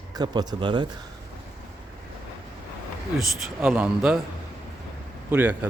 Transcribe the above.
Kapatılarak üst alanda buraya kadar.